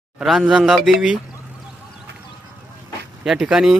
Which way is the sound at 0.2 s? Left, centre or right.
Centre.